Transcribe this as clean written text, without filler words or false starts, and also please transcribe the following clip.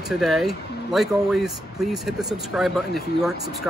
Today. Like always, please hit the subscribe button if you aren't subscribed.